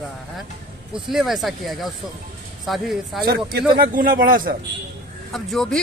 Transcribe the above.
रहा है, उसलिए वैसा किया गया। सभी सारे सर कितना गुना बढ़ा सर? अब जो भी।